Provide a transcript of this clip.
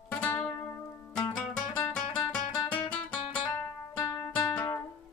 (no speech)